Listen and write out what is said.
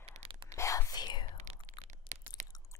Matthew.